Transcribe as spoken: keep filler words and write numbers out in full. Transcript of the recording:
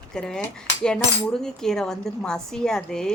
இருக்கிறேன். ஏன்னா முருங்கைக்கீரை வந்து மசியாது.